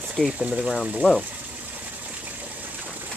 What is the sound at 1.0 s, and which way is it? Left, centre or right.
Speech, right.